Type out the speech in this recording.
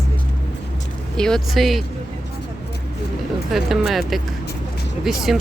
І оцей ведмедик.